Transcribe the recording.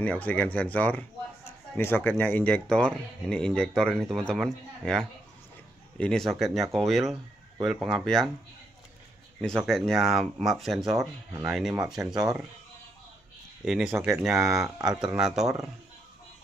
Ini oksigen sensor. Ini soketnya injektor. Ini injektor ini teman-teman ya. Ini soketnya koil pengapian. Ini soketnya map sensor. Nah, ini map sensor. Ini soketnya alternator.